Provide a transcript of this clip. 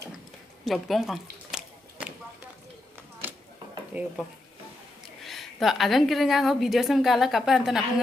Dopong kang. To ajon kídíngé, ngo video sém kala kapé anton appíngé.